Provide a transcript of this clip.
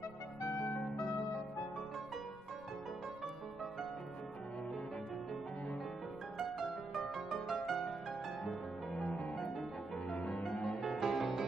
(no speech)